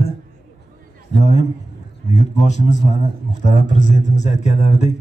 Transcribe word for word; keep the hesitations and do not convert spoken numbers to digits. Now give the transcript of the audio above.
Iloyim yurtboshimiz, mana muhtaram prezidentimiz aytganlaridek.